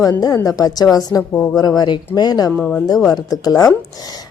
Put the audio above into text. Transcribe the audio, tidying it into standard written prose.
வந்து அந்த பச்சை வாசனை போகிற வரைக்குமே நம்ம வந்து வறுத்துக்கலாம்.